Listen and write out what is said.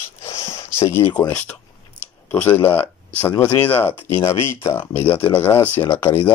seguir con esto. Entonces la Santísima Trinidad inhabita mediante la gracia, la caridad.